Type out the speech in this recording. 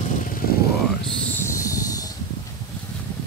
Was.